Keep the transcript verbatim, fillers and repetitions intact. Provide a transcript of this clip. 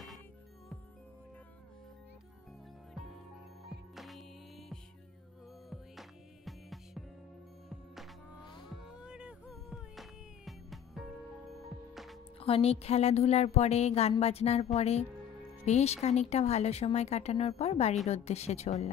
অনেক খেলাধুলার পরে, গান বাজনার পরে, বেশ খানিকটা ভালো সময় কাটানোর পর বাড়ির উদ্দেশ্যে চললাম।